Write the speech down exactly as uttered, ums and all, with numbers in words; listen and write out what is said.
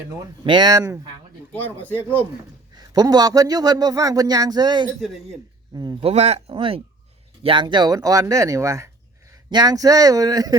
แม่น ก้อนก็เสียกล่ม ผมบอกเพิ่นอยู่เพิ่นบ่ฟังเพิ่นยางเซย เอ๊ะสิได้ยิน อืมผมว่าโอ้ยยางเจ้ามันอ่อนเด้อนี่ว่า ยางเซย